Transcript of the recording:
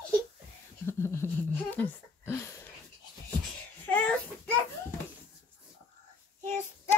Just.